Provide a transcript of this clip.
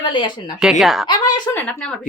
বেলে আসেন না। কে কে? এ ভাই শুনেন আপনি আমার।